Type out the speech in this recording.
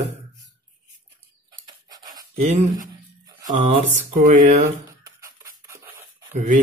In R square.